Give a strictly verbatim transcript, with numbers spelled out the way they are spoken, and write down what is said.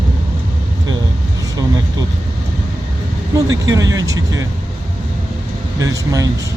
Так, що в них тут? Ну, такі райончики більш-менш.